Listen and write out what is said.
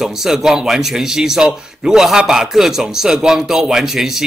种色光完全吸收。如果它把各种色光都完全吸。